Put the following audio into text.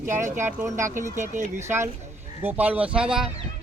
ચારે ચાર તોડ નાખેલી છે તે વિશાલ ગોપાલ વસાવા.